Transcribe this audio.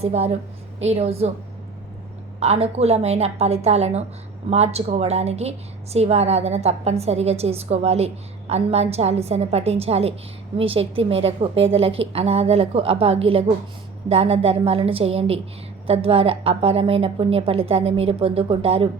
వారు ఈరోజు అనుకూలమైన ఫలితాలను మార్చుకోవడానికి శివారాధన తప్పనిసరిగా చేసుకోవాలి. హనుమాన్ చాలీసాను పఠించాలి. మీ శక్తి మేరకు పేదలకి, అనాథలకు, అభాగ్యులకు దాన ధర్మాలను చేయండి. తద్వారా అపారమైన పుణ్య ఫలితాన్ని మీరు పొందుకుంటారు.